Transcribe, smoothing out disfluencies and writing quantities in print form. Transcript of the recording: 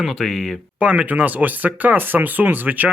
Її. Пам'ять у нас ось така, Samsung, звичайна.